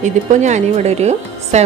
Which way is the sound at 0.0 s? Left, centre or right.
Right.